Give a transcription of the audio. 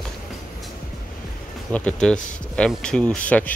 Look at this M2 section.